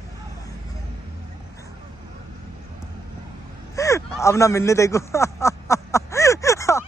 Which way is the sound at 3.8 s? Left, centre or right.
Centre.